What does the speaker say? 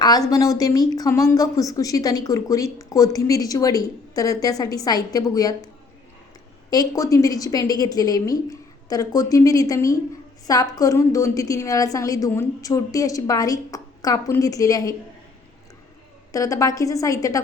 आज बनवते मी खमंग खुसखुशीत आणि कुरकुरीत कोथिंबीरीची वडी. तर त्यासाठी साहित्य बघूयात. एक कोथिंबीरीची पेंडी घेतलेली आहे मी. तर कोथिंबीर इथं मी साफ करून 2 ते 3 वेळा चांगली धुवून छोटी अशी बारीक कापून घेतलेली आहे. तर आता बाकीचं साहित्य टाकू.